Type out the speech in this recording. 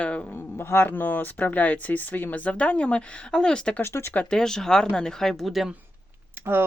гарно справляються із своїми завданнями, але ось така штучка теж гарна, нехай буде.